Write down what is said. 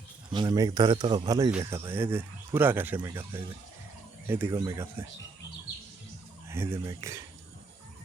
মানে মেঘ ধরে তো ভালোই দেখা যায়। এই যে পুরো আকাশে মেঘ আছে, এই যে এদিকেও মেঘ আছে, এই যে মেঘ।